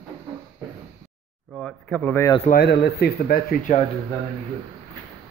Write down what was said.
Right, a couple of hours later, let's see if the battery charger's done any good.